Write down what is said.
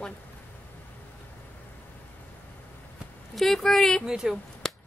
One. Tutti frutti. Me too.